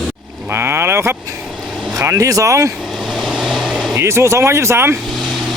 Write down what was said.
มาแล้วครับ คันที่2อีซู2023